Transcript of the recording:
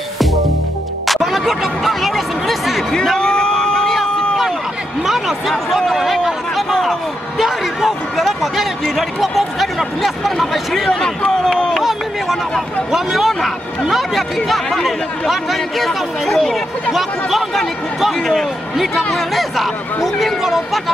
Wanajua tutakutana na ule simbilisi na nimemwandalia sipana, maana siku zote wahenga wanasema gari bovu pelekwa gereji, na ilikuwa bovu zaidi unatumia spana namba 20. Kwa mimi wameona Nabi akikaa pale ataingiza mfumo wa kugonga ni kugonge, nitamweleza ubingwa aliopata.